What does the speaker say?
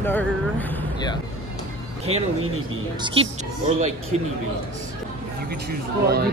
No. Yeah. Cannellini beans. Just keep. Or like kidney beans. If you could choose one.